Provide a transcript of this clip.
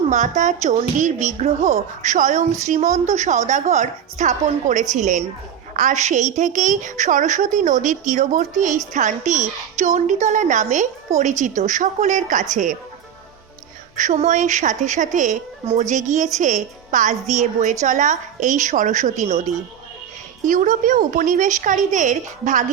মাতা চণ্ডীর বিগ্রহ স্বয়ং শ্রীমন্ত সওদাগর স্থাপন করেছিলেন। আর সেই থেকেই সরস্বতী নদীর তীরবর্তী এই স্থানটি চণ্ডীতলা নামে পরিচিত সকলের কাছে। সময়ের সাথে সাথে মজে গিয়েছে পাশ দিয়ে বয়ে চলা এই সরস্বতী নদী। ইউরোপীয় উপনিবেশকারীদের।